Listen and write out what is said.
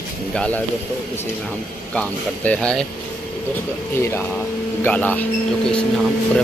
गाला है दोस्तों, इसी में हम काम करते हैं। तो दोस्तों ये रहा गाला जो कि इसमें हम पूरे।